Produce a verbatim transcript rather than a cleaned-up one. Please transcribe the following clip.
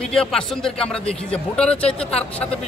Media পার্সনদেরকে আমরা দেখি যে ভোটারের চাইতে তার সাথে।